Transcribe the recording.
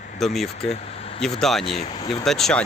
Домівки і в Данії, і в датчан.